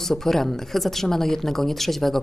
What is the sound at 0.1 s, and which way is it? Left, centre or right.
A woman's voice, centre.